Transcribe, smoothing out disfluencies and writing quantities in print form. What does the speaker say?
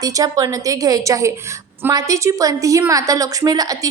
मातीच्या पणते घ्यायच्या आहे. मातीची पणती ही माता लक्ष्मीला अतिशय.